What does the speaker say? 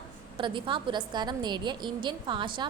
പ്രതിഭാ പുരസ്കാരം നേടിയ ഇന്ത്യൻ ഭാഷാ.